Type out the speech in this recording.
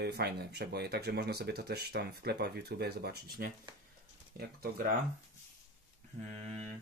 Fajne przeboje, także można sobie to też tam wklepać w YouTube, zobaczyć, nie? Jak to gra.